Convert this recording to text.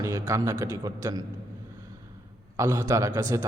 কান্নাকাটি করতেন, আল্লাহ তাআলার কাছে।